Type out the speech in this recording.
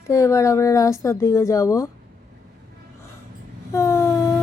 তো এবার আমরা রাস্তার দিকে যাব।